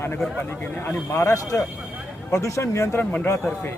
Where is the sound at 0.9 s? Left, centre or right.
Left.